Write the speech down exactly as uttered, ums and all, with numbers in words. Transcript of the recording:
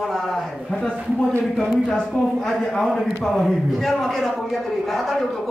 Araheo. Hata siku moja nikamwita askofu aje aone vipawa hivyo. Nginya makĩenda kũria atĩrĩ, kaĩ hatarĩ ũngĩ.